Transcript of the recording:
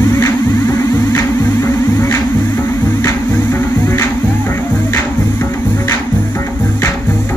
(no speech)